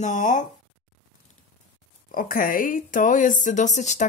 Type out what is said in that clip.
No, okej, to jest dosyć